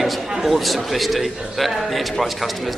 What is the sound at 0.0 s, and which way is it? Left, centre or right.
A man's voice, centre.